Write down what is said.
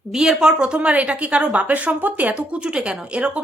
বিয়ের পর প্রথমবার এটা কি কারো বাপের সম্পত্তি? এত কুচুটে কেন? এরকম।